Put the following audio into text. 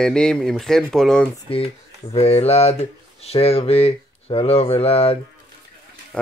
נהנים עם חן פולונסקי ואלעד שרבי. שלום אלעד.